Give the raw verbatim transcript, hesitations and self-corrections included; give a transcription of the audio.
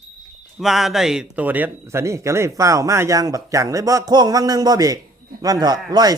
ว่าได้ตัวเด็ดสนี่ก็เลยฟ้าวมาอย่างบักจังเลยบ่โค้งวังหนึงบ่เบรกวันเถาะร้อย